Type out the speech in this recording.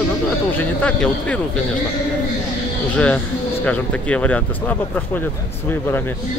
Но это уже не так, я утрирую, конечно. Уже, скажем, такие варианты слабо проходят с выборами.